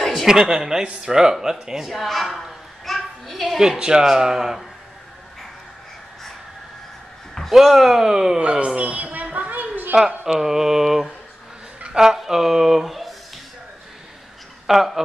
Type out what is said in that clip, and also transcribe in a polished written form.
Nice throw, left-handed. Yeah. Good job. Whoa! Oopsie, went behind you. Uh-oh. Uh-oh. Uh-oh.